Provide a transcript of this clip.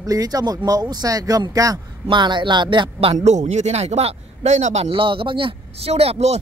Lý cho một mẫu xe gầm cao mà lại là đẹp bản đủ như thế này các bạn. Đây là bản L các bác nhé, siêu đẹp luôn.